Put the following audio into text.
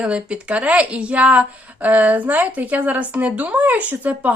Під каре, і я, знаєте, я зараз не думаю, що це погано.